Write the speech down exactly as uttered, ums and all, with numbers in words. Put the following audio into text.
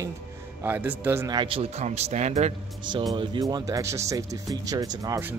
Uh, this doesn't actually come standard, so if you want the extra safety feature, it's an option.